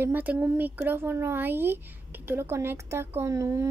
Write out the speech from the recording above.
Además tengo un micrófono ahí que tú lo conectas con un